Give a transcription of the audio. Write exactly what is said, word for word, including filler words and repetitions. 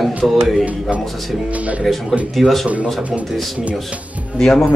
Y vamos a hacer una creación colectiva sobre unos apuntes míos. Digamos,